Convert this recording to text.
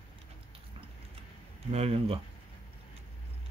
매운 거.